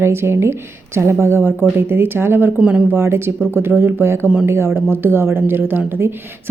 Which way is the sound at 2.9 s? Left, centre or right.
Right.